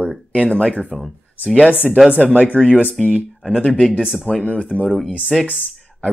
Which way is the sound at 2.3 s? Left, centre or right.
Left.